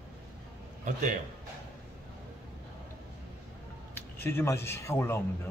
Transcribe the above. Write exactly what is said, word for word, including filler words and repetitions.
어때요? 치즈 맛이 샥 올라오는데요.